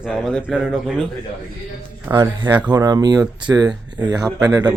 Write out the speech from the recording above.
তো আমাদের প্ল্যান এরকমই। আর এখন আমি হচ্ছে এই হাফ প্যান্ট একটা।